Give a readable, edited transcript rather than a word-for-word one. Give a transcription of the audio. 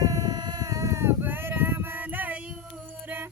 भरमलयूर.